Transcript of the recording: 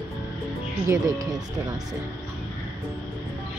ये देखें इस तरह से।